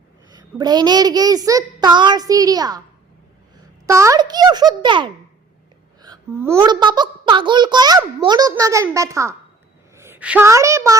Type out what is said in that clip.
ব্রেনের গেছে তার সিরিয়া, তার কি ওষুধ দেন? মোর বাপক পাগল কয়া মনত না দেন ব্যথা। 12.5।